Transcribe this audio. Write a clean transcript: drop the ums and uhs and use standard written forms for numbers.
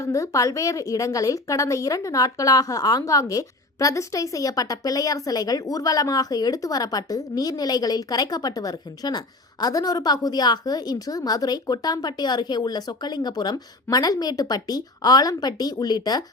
பல்வேறு இடங்களில் கடந்த 2 நாட்களாக ஆங்காங்கே பிரதிஷ்டை செய்யப்பட்ட பிள்ளையார் சிலைகள் ஊர்வலமாக எடுத்து வரப்பட்டு நீர்நிலைகளில் கரைக்கப்பட்டு வருகின்றன. அதன் ஒரு பகுதியாக இன்று மதுரை கொட்டாம்பட்டி அருகே உள்ள சொக்கலிங்கபுரம், மணல்மேட்டுப்பட்டி, ஆலம்பட்டி உள்ளிட்ட